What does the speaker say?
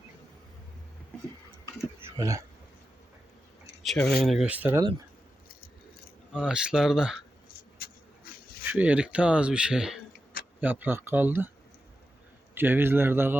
Şöyle çevreyi de gösterelim. Ağaçlarda şu erikte az bir şey yaprak kaldı. Cevizlerde.